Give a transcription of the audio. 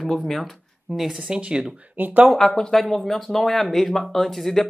De movimento nesse sentido. Então, a quantidade de movimento não é a mesma antes e depois.